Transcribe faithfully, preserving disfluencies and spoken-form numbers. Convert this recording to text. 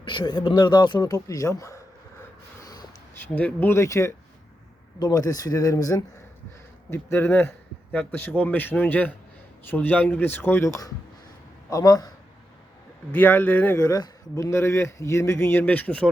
Şöyle bunları daha sonra toplayacağım. Şimdi buradaki domates fidelerimizin diplerine yaklaşık on beş gün önce solucan gübresi koyduk. Ama diğerlerine göre bunları bir yirmi gün yirmi beş gün sonra